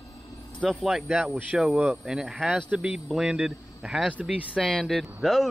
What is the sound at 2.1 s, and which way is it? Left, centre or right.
Speech, centre.